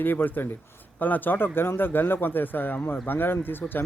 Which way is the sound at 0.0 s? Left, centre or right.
Left.